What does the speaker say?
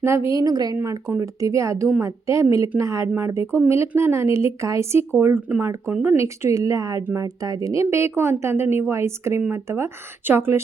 ನಾವೇನು ಗ್ರೈಂಡ್ ಮಾಡ್ಕೊಂಡಿರ್ತೀವಿ ಅದು ಮತ್ತು ಮಿಲ್ಕ್ನ ಆ್ಯಡ್ ಮಾಡಬೇಕು. ಮಿಲ್ಕ್ನ ನಾನಿಲ್ಲಿ ಕಾಯಿಸಿ ಕೋಲ್ಡ್ ಮಾಡಿಕೊಂಡು ನೆಕ್ಸ್ಟು ಇಲ್ಲೇ ಆ್ಯಡ್ ಮಾಡ್ತಾಯಿದ್ದೀನಿ. ಬೇಕು ಅಂತಂದರೆ ನೀವು ಐಸ್ ಕ್ರೀಮ್ ಅಥವಾ ಚಾಕ್ಲೇಟ್.